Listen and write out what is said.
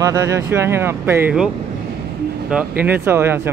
大家喜欢香港北湖的音乐照样。